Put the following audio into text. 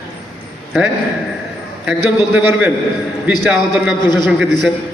হ্যাঁ, একজন বলতে পারবেন 20টা আহতের নাম প্রশাসনকে দিচ্ছেন?